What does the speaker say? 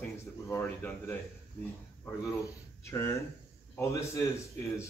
Things that we've already done today. Our little turn. All this is is